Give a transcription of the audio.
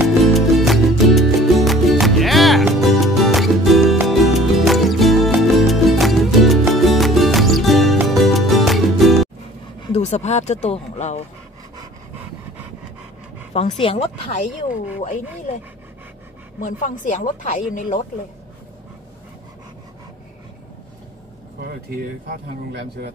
Yeah! ดูสภาพเจ้าตัวของเรา ฟังเสียงรถไถอยู่ไอ้นี่เลย เหมือนฟังเสียงรถไถอยู่ในรถเลย เพราะทีเข้าทางโรงแรมเชอ